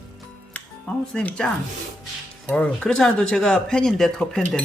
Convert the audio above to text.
아우, 선생님 짱. 어휴. 그렇지 않아도 제가 팬인데 더 팬 됐네.